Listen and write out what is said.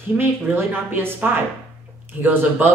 He may really not be a spy. He goes above.